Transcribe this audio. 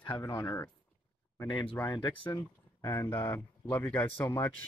Heaven on earth. My name's Ryan Dixon, and love you guys so much.